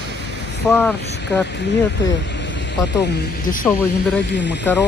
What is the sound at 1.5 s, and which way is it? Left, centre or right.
Speech, left.